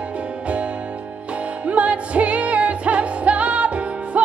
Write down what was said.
My tears have stopped.